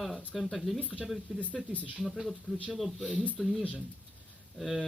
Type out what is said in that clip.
Скажімо так, для міст хоча б від 50 тисяч, що, наприклад, включило б місто Ніжин.